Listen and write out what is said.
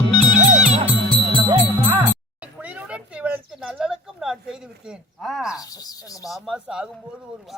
குளிருடன் தீவனத்து நல்லடக்கம் நான் செய்து விட்டேன். எங்க மாமா சாகும்போது ஒரு